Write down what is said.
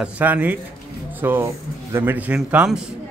Sun heat, so the medicine comes.